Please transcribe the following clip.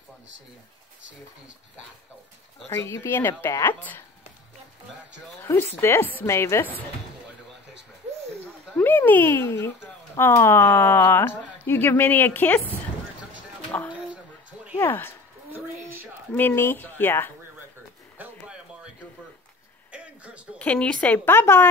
Fun to see him, see if he's back healthy. Are you being a bat? Who's this, Mavis? Minnie. Aww. You give Minnie a kiss? Aw. Yeah. Minnie, yeah. Can you say bye-bye?